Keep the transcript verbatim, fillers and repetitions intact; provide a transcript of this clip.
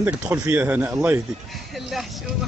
عندك تدخل فيها هنا، الله يهديك. لا حشومه.